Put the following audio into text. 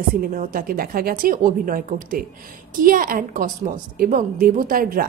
সিনেমাও তাকে দেখা গেছে অভিনয় করতে। কিয়া অ্যান্ড কসমস এবং দেবতার গ্রাস।